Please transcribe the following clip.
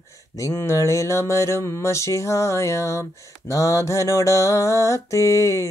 നിങ്ങളിലമരും മശിഹായാം നാഥനോടത്തി.